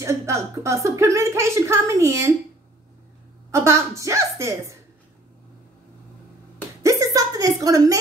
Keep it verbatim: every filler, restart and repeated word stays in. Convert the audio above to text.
Uh, uh, some communication coming in about justice. This is something that's gonna make